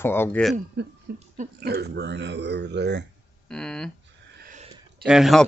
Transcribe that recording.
I'll get, there's Bruno over there. And I'll